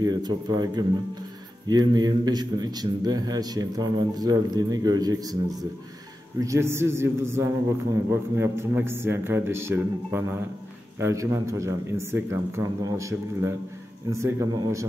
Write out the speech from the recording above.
Yere toprağa gömün. 20-25 gün içinde her şeyin tamamen düzeldiğini göreceksinizdir. Ücretsiz yıldızname bakımı yaptırmak isteyen kardeşlerim bana Ercüment Hocam Instagram kanalından ulaşabilirler. Instagram'dan ulaşan